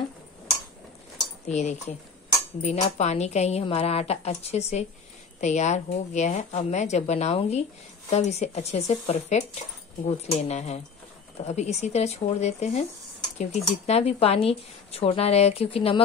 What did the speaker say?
तो ये देखिए, बिना पानी का ही हमारा आटा अच्छे से तैयार हो गया है। अब मैं जब बनाऊंगी तब इसे अच्छे से परफेक्ट गूंथ लेना है। तो अभी इसी तरह छोड़ देते हैं, क्योंकि जितना भी पानी छोड़ना रहेगा, क्योंकि नमक।